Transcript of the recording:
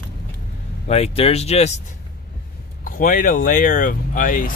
Like, there's just quite a layer of ice.